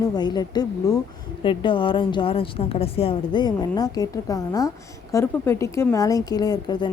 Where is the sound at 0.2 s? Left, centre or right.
Centre.